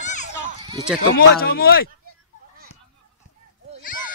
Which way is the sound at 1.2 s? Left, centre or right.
Left.